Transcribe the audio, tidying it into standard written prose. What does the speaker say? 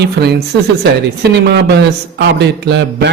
Friends, sorry, cinema buzz அப்டேட்டில்.